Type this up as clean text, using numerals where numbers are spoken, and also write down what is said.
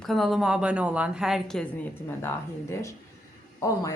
Kanalıma abone olan herkes niyetime dahildir. Olmayan